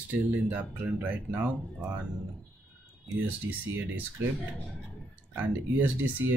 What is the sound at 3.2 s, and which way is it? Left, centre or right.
Speech, right.